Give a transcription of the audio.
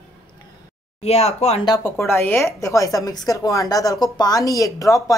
ये आपको अंडा पकौड़ा, ये देखो ऐसा मिक्स कर को अंडा डाल को पानी एक ड्रॉप।